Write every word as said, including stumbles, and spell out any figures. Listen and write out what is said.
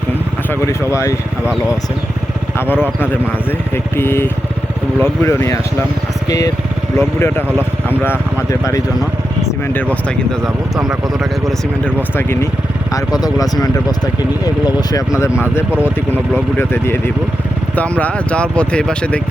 আশা করি সবাই ভালো আছেন। আবারও আপনাদের মাঝে একটি ব্লগ ভিডিও নিয়ে আসলাম। আজকের ব্লগ ভিডিওটা হলো আমরা আমাদের বাড়ির জন্য সিমেন্টের বস্তা কিনতে যাব। তো আমরা কত টাকা করে সিমেন্টের বস্তা কিনি আর কতগুলো সিমেন্টের বস্তা কিনি, এগুলো অবশ্যই আপনাদের মাঝে পরবর্তী কোনো ব্লগ ভিডিওতে দিয়ে দিব। তো আমরা যাওয়ার পথে এই পাশে দেখতে।